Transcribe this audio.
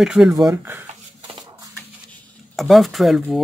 It will work above 12 volt.